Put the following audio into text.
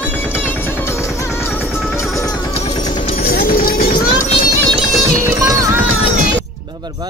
બરાબર.